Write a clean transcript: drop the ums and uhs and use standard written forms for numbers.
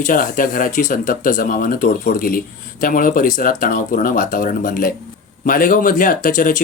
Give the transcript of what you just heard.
राहत्या घराची संतप्त जमावानं तोडफोड केली. त्यामुळे परिसरात तणावपूर्ण वातावरण बनलंय. मालेगावमधल्या अत्याचाराची.